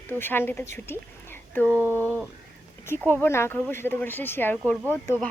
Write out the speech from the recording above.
তো সানডেতে ছুটি, তো কি করব না করব সেটা তোমার সাথে শেয়ার করব। তো।